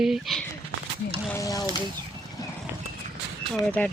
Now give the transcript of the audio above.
હું અહીંયા ઊભી છું. હવે.